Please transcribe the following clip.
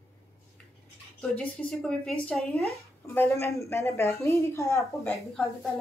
तो जिस किसी को भी पीस चाहिए है, पहले मैंने बैक नहीं दिखाया आपको, बैक दिखा दी पहले।